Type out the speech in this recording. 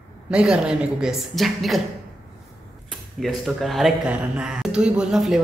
नहीं करना है मेरे को गेस, जा निकल। गेस तो कर, अरे करना। तू ही बोलना फ्लेवर।